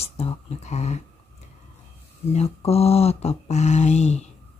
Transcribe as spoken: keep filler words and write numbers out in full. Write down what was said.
Stock นะคะ แล้วก็ต่อไป